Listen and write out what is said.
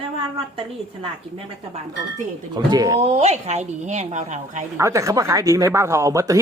แต่ว่าลอตเตอรี่สลากกินแบ่งรัฐบาลของเจตัวนี้ ของเจ โอ้ยขายดีแห้งเบาเท่าขายดี เอาแต่คำว่าขายดีในบ้าวทองเอาหมด